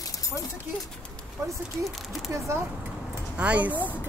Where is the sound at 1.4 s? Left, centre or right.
Right.